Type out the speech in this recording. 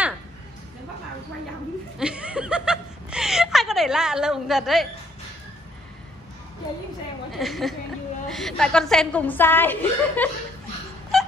Hai con này lạ lùng thật đấy. Tại con sen cùng sai.